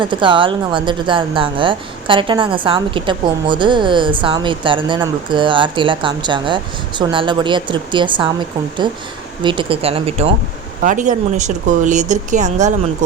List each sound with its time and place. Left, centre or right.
0.0 s a woman's voice: centre
9.4 s a woman's voice: centre